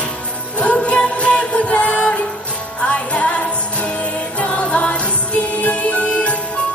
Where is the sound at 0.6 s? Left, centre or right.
Left.